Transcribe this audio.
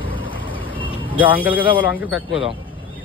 যা আঙ্কেলকে দাও, বলো আঙ্কেল প্যাক করে দাও।